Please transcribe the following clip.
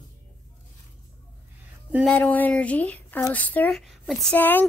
Metal Energy, Alistair, Matsang,